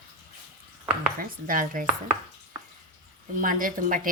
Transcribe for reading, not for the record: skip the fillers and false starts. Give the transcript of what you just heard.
Friends, ದಾಲ್ rice ತುಂಬ ಅಂದರೆ ತುಂಬ.